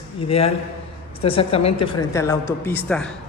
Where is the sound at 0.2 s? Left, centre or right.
Centre.